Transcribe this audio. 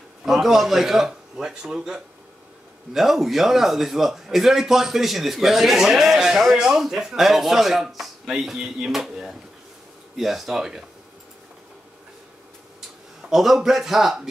Oh, go on, Laycock. Lex Luger. No, you're out of this as well. Is there any point finishing this question? Yes, carry on. Definitely. Sorry. Chance. No, you yeah. Yeah. Start again. Although Bret Hart